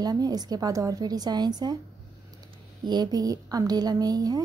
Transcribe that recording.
में। इसके बाद और भी डिज़ाइंस है, ये भी अम्ब्रेला में ही है।